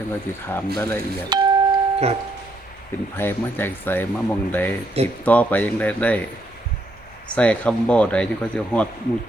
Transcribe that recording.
จั่งค่อยสิถามรายละเอียด ครับ เป็นไผมาจากไส มาหม่องใด ติดต่อไปจั่งใดได้ ใช้คำเว้าใดจั่งค่อยสิฮอดหมู่